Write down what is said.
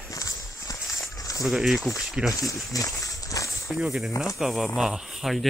これが英国式らしいですね。というわけで中はまあ入れ